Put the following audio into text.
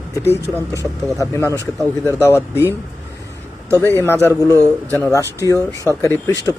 এটাই চূড়ান্ত সত্য কথা। আপনি মানুষকে তাওহীদের দাওয়াত দিন, তবে এই মাজারগুলো যেন রাষ্ট্রীয় সরকারি পৃষ্ঠ।